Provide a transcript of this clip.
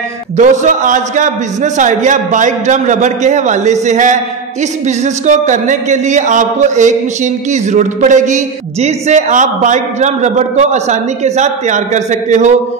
दोस्तों, आज का business idea bike drum rubber के हवाले से है। इस बिजनेस को करने के लिए आपको एक मशीन की जरूरत पड़ेगी जिससे आप बाइक ड्रम रबड़ को आसानी के साथ तैयार कर सकते हो।